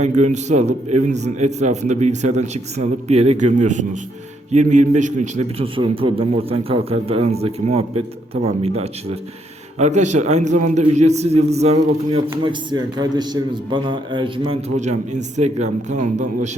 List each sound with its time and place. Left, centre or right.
0.0 s a man's voice: right
12.3 s a man's voice: centre